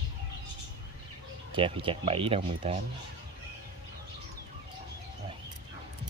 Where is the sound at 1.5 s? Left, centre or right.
Centre.